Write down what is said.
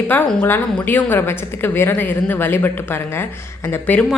கண்டிப்பாக உங்களால் முடியுங்கிற பட்சத்துக்கு விரதம் இருந்து வழிபட்டு பாருங்கள். அந்த பெருமாள்.